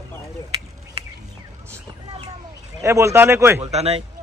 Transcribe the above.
એ બોલતા નહીં કોઈ. બોલતા નહીં.